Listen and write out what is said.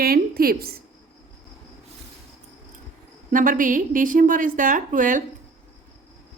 10 thieves. Number B, December is the 12th.